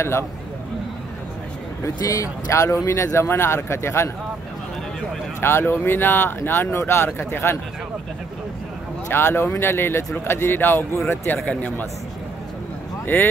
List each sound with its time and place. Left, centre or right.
2.0 s speech: left
2.5 s speech: left
5.4 s speech: left
9.1 s speech: left
13.0 s speech: left